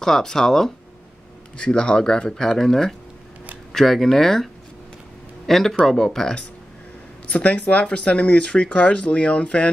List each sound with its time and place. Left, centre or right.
0.0 s speech: centre
1.6 s speech: left
2.3 s speech: centre
5.5 s speech: centre
7.2 s speech: left